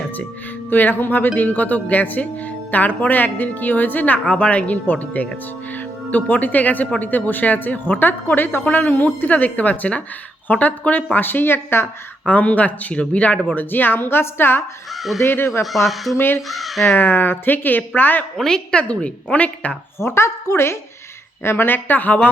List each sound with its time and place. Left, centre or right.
0.7 s speech: left
12.2 s speech: left
13.5 s speech: left
15.6 s speech: centre
16.1 s speech: left
16.5 s speech: centre
17.0 s speech: left
18.3 s a woman's voice: centre
18.8 s speech: left
20.0 s a woman's voice: left
21.4 s speech: left